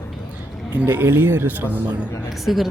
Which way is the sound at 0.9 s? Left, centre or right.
Right.